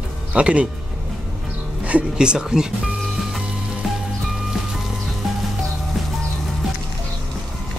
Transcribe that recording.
Hein, Kenny? Il s'est reconnu.